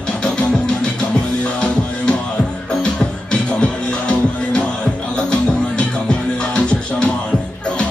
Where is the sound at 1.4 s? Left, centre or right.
Left.